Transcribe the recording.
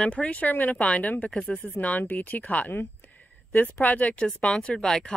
I'm pretty sure I'm going to find them because this is non-BT cotton. This project is sponsored by